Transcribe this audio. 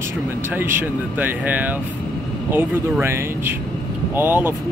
Instrumentation that they have over the range, all of